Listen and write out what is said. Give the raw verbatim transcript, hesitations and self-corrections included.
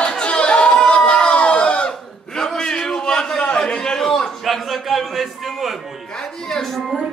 Люби и уважай, я говорю, как за каменной стеной будет. Конечно.